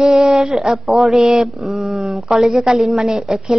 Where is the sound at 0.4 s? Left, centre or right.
Centre.